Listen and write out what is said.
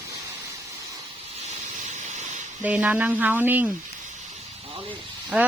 Đây nó năng háo ninh.